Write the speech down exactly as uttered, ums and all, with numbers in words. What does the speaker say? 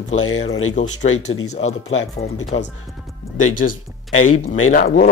Vlad, or they go straight to these other platforms because they just, A, may not want